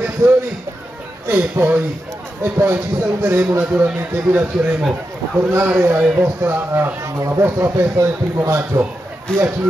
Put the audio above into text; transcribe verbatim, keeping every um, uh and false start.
E poi, e poi ci saluteremo naturalmente, vi lasceremo tornare alla vostra, alla vostra festa del primo maggio. Qui a